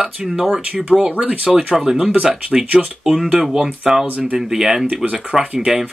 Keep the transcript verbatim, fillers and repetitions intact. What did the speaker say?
To Norwich, who brought really solid travelling numbers actually, just under one thousand in the end. It was a cracking game.